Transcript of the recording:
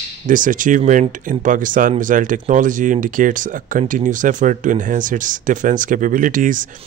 This achievement in Pakistan missile technology indicates a continuous effort to enhance its defense capabilities.